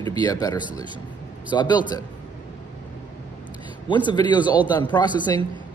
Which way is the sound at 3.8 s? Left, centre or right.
Centre.